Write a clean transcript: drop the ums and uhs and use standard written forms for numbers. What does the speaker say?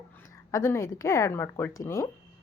ಅದನ್ನು ಇದಕ್ಕೆ ಆ್ಯಡ್ ಮಾಡ್ಕೊಳ್ತೀನಿ.